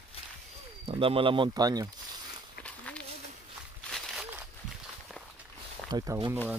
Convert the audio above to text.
Andamos en la montaña. Ahí está uno.